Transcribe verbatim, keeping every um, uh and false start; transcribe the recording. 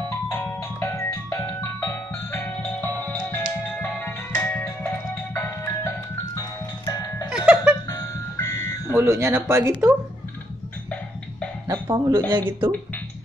Mulutnya napa gitu? Napa mulutnya gitu?